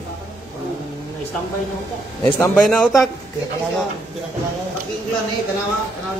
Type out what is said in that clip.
Na-standby na utak. Standby na utak. Pakinglan eh, tanawa, tanawa.